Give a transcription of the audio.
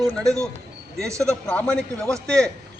ನಡೆದು ದೇಶದ ಪ್ರಾಮಾಣಿಕ ವ್ಯವಸ್ಥೆ.